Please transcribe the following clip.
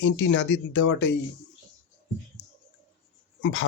Entry না দেওয়াটাই ভালো।